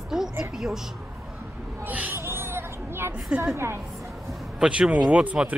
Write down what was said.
Стул и пьешь. Не отставляется. Почему? Вот, смотри.